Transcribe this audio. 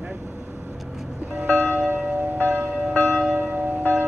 (no speech)